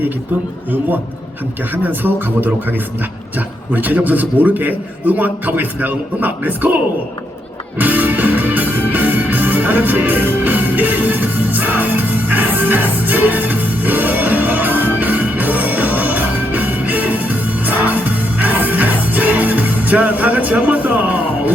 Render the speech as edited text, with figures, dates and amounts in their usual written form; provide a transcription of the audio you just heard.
기쁨 응원 함께 하면서 가보도록 하겠습니다. 자, 우리 최정 선수 모르게 응원 가보겠습니다. 음악 let's go! 다 같이 인천 SSG. 자, 다 같이 한 번 더.